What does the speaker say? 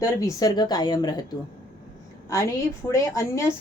तर विसर्ग कायम राहतो. आणि पुढे अन्य.